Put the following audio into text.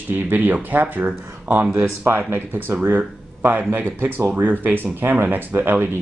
video capture on this 5 megapixel rear facing camera next to the LED